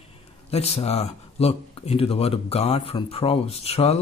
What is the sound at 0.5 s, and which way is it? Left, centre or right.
Speech, left.